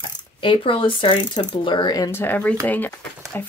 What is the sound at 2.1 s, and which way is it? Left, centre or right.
Speech, left.